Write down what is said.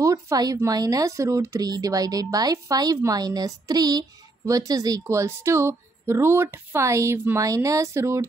Root 5 minus root 3 divided by 5 minus 3, which is equals to root 5 minus root.